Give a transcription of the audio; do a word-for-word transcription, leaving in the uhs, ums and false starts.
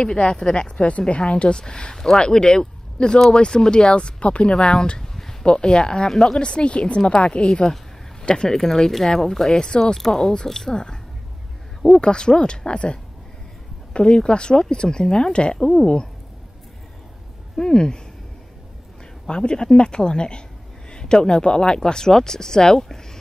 Leave it there for the next person behind us, like we do. There's always somebody else popping around. But yeah, I'm not gonna sneak it into my bag either. Definitely gonna leave it there. What we've got here, sauce bottles. What's that? Oh, glass rod. That's a blue glass rod with something round it. Ooh. Hmm. Why would it have had metal on it? Don't know, but I like glass rods, so.